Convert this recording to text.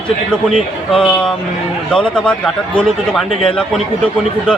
तिकडं कोणी दौलताबाद घाटात बोलवत होतं भांडे घ्यायला, कोणी कुठं कोणी कुठं.